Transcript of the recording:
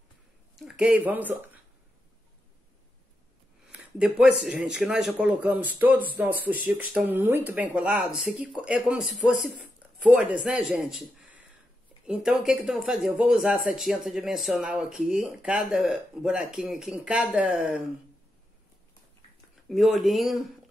Ok? Vamos lá. Depois, gente, que nós já colocamos todos os nossos fuxicos, estão muito bem colados. Isso aqui é como se fosse folhas, né, gente? Então, o que que eu vou fazer? Eu vou usar essa tinta dimensional aqui, em cada buraquinho aqui, em cada miolinho.